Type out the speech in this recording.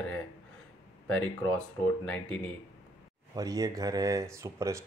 है Perry cross road 19E। और ये घर है सुपर।